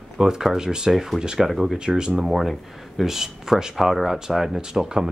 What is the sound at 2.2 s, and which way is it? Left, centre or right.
Speech, centre.